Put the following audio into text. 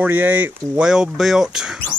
48 Weldbilt.